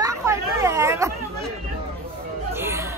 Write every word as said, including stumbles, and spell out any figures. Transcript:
Koydu.